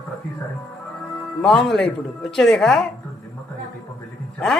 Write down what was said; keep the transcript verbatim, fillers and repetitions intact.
ప్రతిసారి బాగుందిలే ఇప్పుడు వచ్చేది ఇక. నిమ్మకాయ దీపం వెలిగించా. ఆ?